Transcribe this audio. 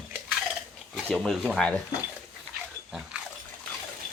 กูเสียวมือชิบหายเลย นะ